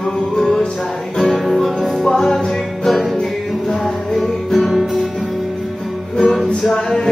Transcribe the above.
หัวใจ บนฟ้าจะเป็นอย่างไร หัวใจ